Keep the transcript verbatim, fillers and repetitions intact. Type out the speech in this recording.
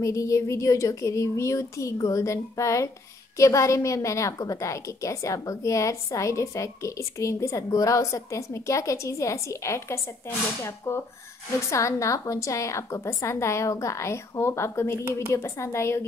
मेरी ये वीडियो जो कि रिव्यू थी गोल्डन पर्ल के बारे में, मैंने आपको बताया कि कैसे आप बगैर साइड इफ़ेक्ट के इस क्रीम के साथ गोरा हो सकते हैं, इसमें क्या क्या चीज़ें ऐसी ऐड कर सकते हैं जो कि आपको नुकसान ना पहुंचाएं। आपको पसंद आया होगा। I hope आपको मेरी ये वीडियो पसंद आई होगी।